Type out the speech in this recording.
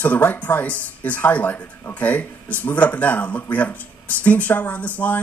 So the right price is highlighted, okay? Just move it up and down. Look, we have a steam shower on this line.